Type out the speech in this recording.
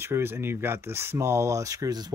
Screws, and you've got the small screws as well.